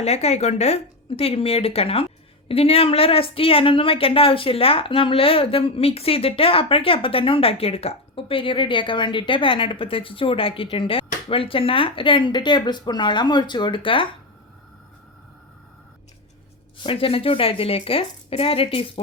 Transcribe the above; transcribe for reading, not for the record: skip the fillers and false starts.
കൈകൊണ്ട് തിരുമ്മിയെടുക്കണം. ഇതിന് നമ്മൾ റെസ്റ്റ് ചെയ്യാനൊന്നും വെക്കേണ്ട ആവശ്യമില്ല. നമ്മൾ ഇത് മിക്സ് ചെയ്തിട്ട് അപ്പോഴേക്കും അപ്പം തന്നെ ഉണ്ടാക്കിയെടുക്കാം. ഉപ്പേരി റെഡിയാക്കാൻ വേണ്ടിയിട്ട് പാൻ അടുപ്പത്ത് വെച്ച് ചൂടാക്കിയിട്ടുണ്ട്. വെളിച്ചെണ്ണ 2 ടേബിൾ സ്പൂണോളം ഒഴിച്ചു കൊടുക്കുക. വെളിച്ചെണ്ണ ചൂടായതിലേക്ക് ഒരു അര ടീസ്പൂൺ.